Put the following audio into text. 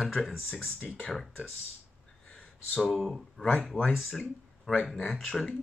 160 characters. So write wisely, write naturally.